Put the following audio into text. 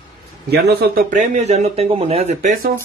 Ya no soltó premios, ya no tengo monedas de peso.